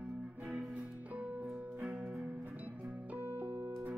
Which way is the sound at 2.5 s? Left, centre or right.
Right.